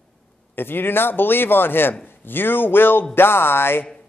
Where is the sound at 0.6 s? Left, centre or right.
Left.